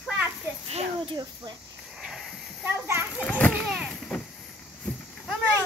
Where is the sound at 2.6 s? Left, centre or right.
Right.